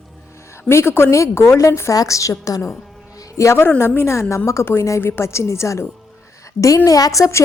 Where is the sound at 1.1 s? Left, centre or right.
Left.